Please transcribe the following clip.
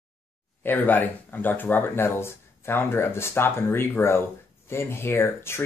Hey everybody, I'm Dr. Robert Nettles, founder of the Stop and Regrow Thin Hair Treatment.